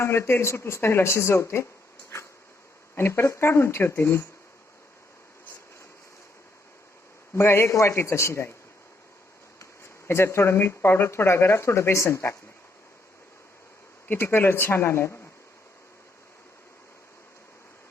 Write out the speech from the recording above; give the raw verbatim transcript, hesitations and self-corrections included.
चांगलं तेल सुटूस ह्याला शिजवते आणि परत काढून ठेवते मी. बघा, एक वाटीचा शिरा आहे. ह्याच्यात थोडं मिल्क पावडर, थोडा गरा, थोडं बेसन टाकलं. किती कलर छान आलाय बघा.